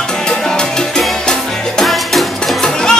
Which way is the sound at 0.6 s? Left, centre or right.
Centre.